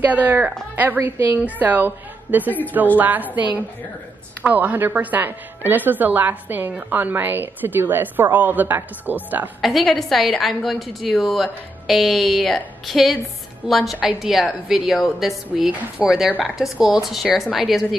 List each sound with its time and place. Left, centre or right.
0.0 s a woman's voice: right
4.4 s a woman's voice: right
9.6 s a woman's voice: centre